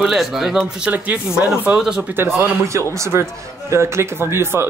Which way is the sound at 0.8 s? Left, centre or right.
Right.